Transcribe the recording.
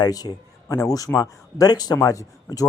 છે અને ઉર્સમાં દરેક સમાજ.